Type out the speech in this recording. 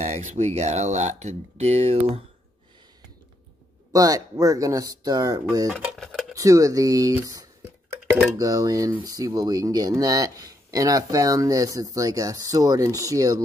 We got a lot to do. But we're going to start with two of these. We'll go in, see what we can get in that. And I found this. It's like a sword and shield.